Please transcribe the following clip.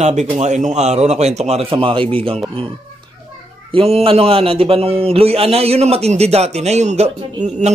Sabi ko nga eh, nung araw, nakwento nga rin sa mga kaibigan ko. Yung ano nga na, di ba nung Luya na, yun ang matindi dati na, yung nang